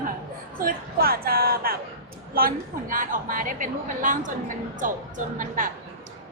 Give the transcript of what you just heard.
คือกว่าจะแบบ launch ผลงานออกมาได้เป็นรูปเป็นร่างจนมันจบจนมันแบบ